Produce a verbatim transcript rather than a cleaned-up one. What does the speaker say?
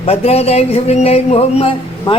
భద్రాదాయ విశృంగైర్ముహమ్మ.